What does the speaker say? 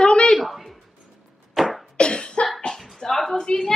Homemade. Taco seasoning.